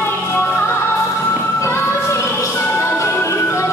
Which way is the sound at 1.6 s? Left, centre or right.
Left.